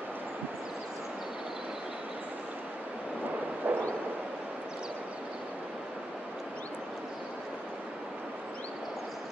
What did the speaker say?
(no speech)